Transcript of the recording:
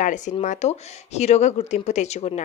సినిమాతో హీరోగా గుర్తింపు తెచ్చుకున్నాడు.